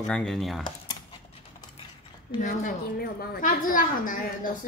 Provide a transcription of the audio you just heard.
干给你啊。那弟没有帮我。他知道好男人的事。